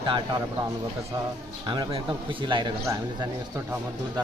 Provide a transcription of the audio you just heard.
टाढा टाढाबाट आउनुभएको छ। हामीलाई पनि एकदम खुसी लागिरहेको छ। हामीले चाहिँ यस्तो ठाउँमा दूर।